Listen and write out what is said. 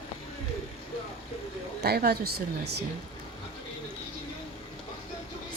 딸바 주스를 넣었어요.